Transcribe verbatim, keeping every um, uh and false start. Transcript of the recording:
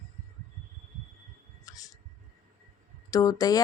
તો તૈયાર.